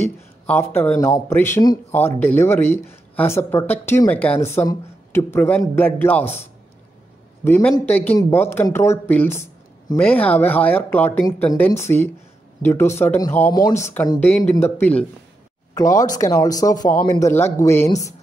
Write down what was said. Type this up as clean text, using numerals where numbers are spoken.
After an operation or delivery as a protective mechanism to prevent blood loss. Women taking birth control pills may have a higher clotting tendency due to certain hormones contained in the pill. Clots can also form in the leg veins.